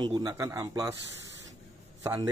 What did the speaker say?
Menggunakan amplas Sande.